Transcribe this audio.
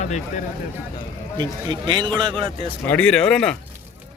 నేను కూడా తీసుకో. అడిగిరు ఎవరన్నా?